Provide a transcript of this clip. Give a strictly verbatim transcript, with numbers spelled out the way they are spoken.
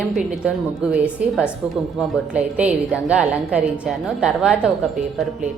పిండితో ముగ్గు వేసి పసుపు కుంకుమ బొట్లు అయితే ఈ విధంగా అలంకరించాను. తర్వాత ఒక పేపర్ ప్లేట్.